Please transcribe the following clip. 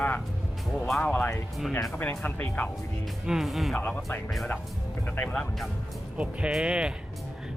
โอ้ว้าวอะไรส่วนใหญ่ก็เป็นคันปีเก่าอยู่ดี อืมอืม เก่าเราก็แต่งไประดับเกือบจะเต็มแล้วเหมือนกัน โอเค